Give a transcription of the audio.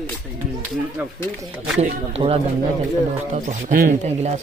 थोड़ा गंगा जल का व्यवस्था तो हल्का लेते हैं गिलास।